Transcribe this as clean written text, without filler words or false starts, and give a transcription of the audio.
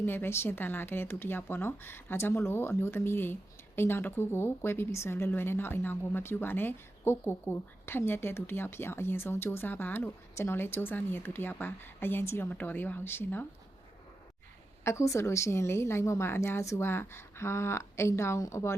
နဲ့ပဲရှင်သန်လာခဲ့တဲ့သူတယောက်ပေါ့နော်။ဒါကြောင့်မလို့အမျိုးသမီးတွေအိမ်ထောင်တစ်ခုကိုကွဲပြီးပြီဆိုရင်လွယ်လွယ်နဲ့နောက်အိမ်ထောင်ကိုမပြုပါနဲ့။ကိုကိုကိုထက်မြက်တဲ့သူတယောက်ဖြစ်အောင်အရင်ဆုံးစူးစမ်းပါလို့ကျွန်တော်လည်းစူးစမ်းနေတဲ့သူတယောက်ပါ။အရမ်းကြီးတော့မတော်သေးပါဘူးရှင်နော်။အခုဆိုလို့ရှိရင်လေ line ပေါ်မှာအများစုကဟာအိမ်ထောင်ဟိုပေါ့။